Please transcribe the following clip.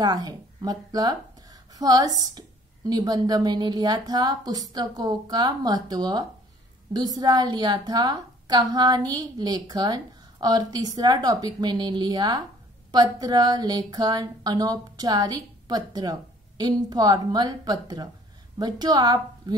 है। मतलब फर्स्ट निबंध मैंने लिया था पुस्तकों का महत्व, दूसरा लिया था कहानी लेखन और तीसरा टॉपिक मैंने लिया पत्र लेखन, अनौपचारिक पत्र, इनफॉर्मल पत्र। बच्चों, आप।